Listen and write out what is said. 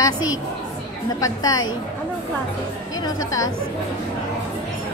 Classic. Na pad thai. Anong klase? Yun o, sa taas.